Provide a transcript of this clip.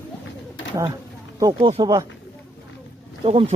자, 또 꽃수박. 조금.